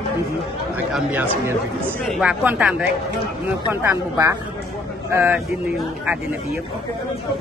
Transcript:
Ak ambiance bi ngeen fi gis. Waaw, kontaan rek, mu kontaan bu baax, di nuyu àddina bi yëpp.